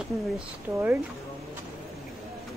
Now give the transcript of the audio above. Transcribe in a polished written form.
Restored.